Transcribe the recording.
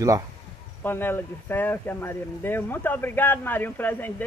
De lá. Panela de ferro que a Maria me deu. Muito obrigado, Maria, um presente.